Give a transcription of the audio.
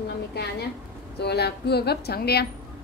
50k nhé. Rồi là cưa gấp trắng đen.